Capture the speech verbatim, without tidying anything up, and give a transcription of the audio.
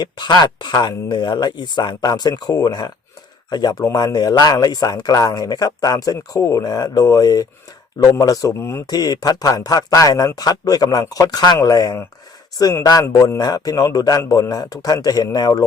พาดผ่านเหนือและอีสานตามเส้นคู่นะฮะ ขยับลงมาเหนือล่างและอีสานกลางเห็นไหมครับ ตามเส้นคู่นะฮะโดย ลมมรสุมที่พัดผ่านภาคใต้นั้นพัดด้วยกำลังค่อนข้างแรง ซึ่งด้านบนนะฮะพี่น้องดูด้านบนนะฮะทุกท่านจะเห็นแนวลม